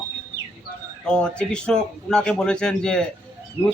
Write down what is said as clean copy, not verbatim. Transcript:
তো চিকিৎসক ওনাকে বলেছেন যে।